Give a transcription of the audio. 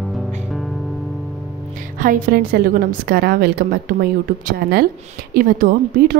Hi friends, ಎಲ್ರಿಗೂ ನಮಸ್ಕಾರ. Welcome back to my YouTube channel. ಇವತ್ತು ಬೀಟ್ರೂಟ್.